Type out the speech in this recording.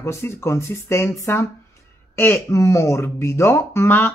Consistenza è morbido, ma